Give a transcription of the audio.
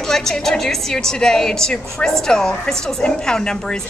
I'd like to introduce you today to Crystal. Crystal's impound number is